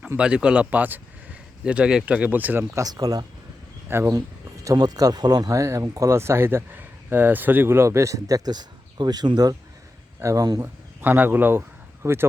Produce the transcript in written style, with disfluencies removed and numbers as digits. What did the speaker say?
বাড়িকলা 5, যেটাকে একটু আগে বলছিলাম কাঁচকলা, এবং চমৎকার ফলন হয় এবং কলার চাহিদা, ছড়িগুলোও বেশ দেখতে খুবই সুন্দর এবং ফানাগুলোও খুবই।